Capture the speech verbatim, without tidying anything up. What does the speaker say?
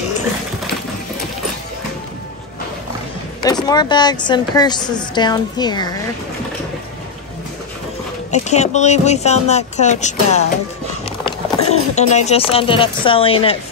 There's more bags and purses down here. I can't believe we found that Coach bag. And I just ended up selling it.